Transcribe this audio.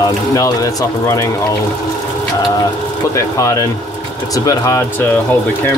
Now that that's up and running, I'll put that part in. It's a bit hard to hold the camera.